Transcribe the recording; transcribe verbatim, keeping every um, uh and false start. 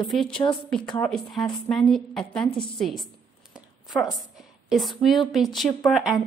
The future because it has many advantages. First, it will be cheaper and